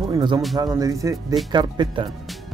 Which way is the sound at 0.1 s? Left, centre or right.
Centre.